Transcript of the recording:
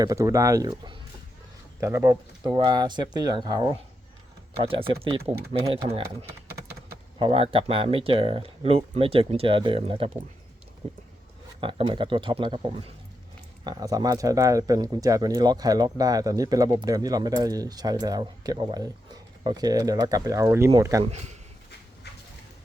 ปิดประตูได้อยู่ แต่ระบบตัว safety ของเขา เขาจะ safety ปุ่มไม่ให้ทำงาน เพราะว่ากลับมาไม่เจอลูกไม่เจอกุญแจเดิมนะครับผม ก็เหมือนกับตัวท็อปนะครับผม สามารถใช้ได้เป็นกุญแจตัวนี้ล็อกใครล็อกได้ แต่นี่เป็นระบบเดิมที่เราไม่ได้ใช้แล้ว เก็บเอาไว้ โอเค เดี๋ยวเรากลับไปเอารีโมทกัน